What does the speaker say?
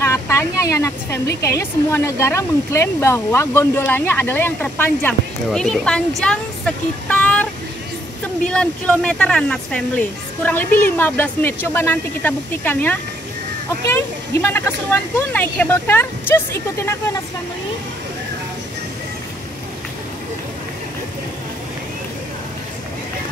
Katanya ya Nats Family, kayaknya semua negara mengklaim bahwa gondolanya adalah yang terpanjang. Ini panjang sekitar 9 kilometeran Nats Family. Kurang lebih 15 menit. Coba nanti kita buktikan ya. Oke, gimana keseruanku naik cable car? Cus, ikutin aku ya Nats Family.